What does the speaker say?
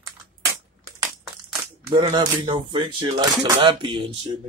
Better not be no fake shit like tilapia and shit.